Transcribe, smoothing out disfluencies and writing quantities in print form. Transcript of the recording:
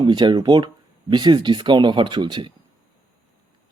বিচারের উপর বিশেষ ডিসকাউন্ট অফার চলছে।